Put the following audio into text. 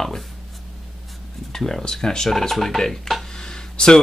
With two arrows to kind of show that it's really big. So